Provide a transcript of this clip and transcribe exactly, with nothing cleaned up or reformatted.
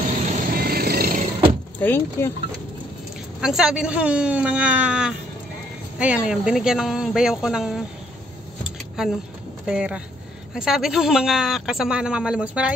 Thank you. Ang sabi ng mga, ayan, ayan, binigyan ng bayaw ko ng, ano, pera. Ang sabi ng mga kasama na mamalimos, marami.